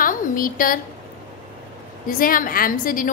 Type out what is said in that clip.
हम मीटर, जिसे हम एम से डिनोट।